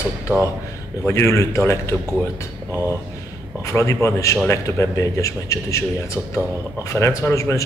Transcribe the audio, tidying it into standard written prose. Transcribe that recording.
Játszotta, vagy ő lőtte a legtöbb gólt a Fradiban, és a legtöbb NB1-es meccset is ő játszotta a Ferencvárosban, és